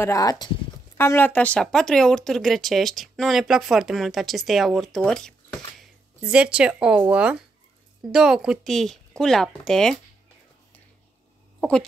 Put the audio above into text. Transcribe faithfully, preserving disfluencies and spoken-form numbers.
Am luat așa, patru iaurturi grecești, nouă ne plac foarte mult aceste iaurturi, zece ouă, două cutii cu lapte, o cutie.